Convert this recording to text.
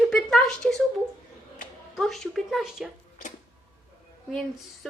15 subów. Gościu, 15. Więc.